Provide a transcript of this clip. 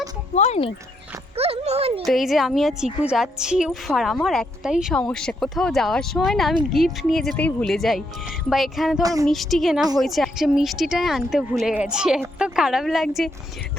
Morning. তো এই যে আমি আর চিকু যাচ্ছি। উফ, আর আমার একটাই সমস্যা, কোথাও যাওয়ার সময় না আমি গিফট নিয়ে যেতেই ভুলে যাই, বা এখানে ধরো মিষ্টি কেনা হয়েছে, সে মিষ্টিটাই আনতে ভুলে গেছি, এত খারাপ লাগছে।